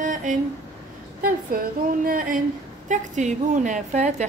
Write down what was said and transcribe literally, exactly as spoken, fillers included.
إن، تلفظون إن، تكتبون فاتح.